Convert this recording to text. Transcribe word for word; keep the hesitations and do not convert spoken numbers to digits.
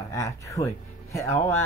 Actually, L.